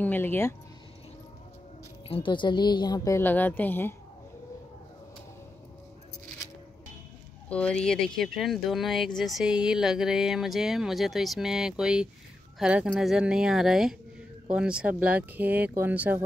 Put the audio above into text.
मिल गया। तो चलिए यहाँ पे लगाते हैं। और ये देखिए फ्रेंड, दोनों एक जैसे ही लग रहे हैं मुझे तो इसमें कोई फ़र्क नज़र नहीं आ रहा है, कौन सा ब्लैक है कौन सा।